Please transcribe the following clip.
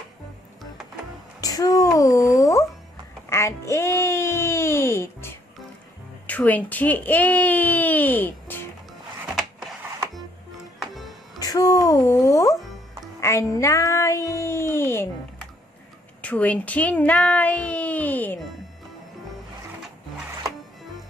2 and 8, 28. 2 and 9, 29.